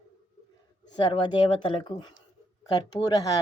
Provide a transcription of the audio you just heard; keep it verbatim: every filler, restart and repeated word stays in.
సర్వదేవతలకు కర్పూర.